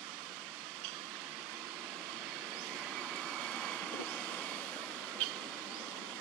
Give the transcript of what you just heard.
(no speech)